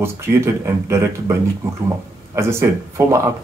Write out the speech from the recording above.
Was created and directed by Nick Mutuma. As I said, former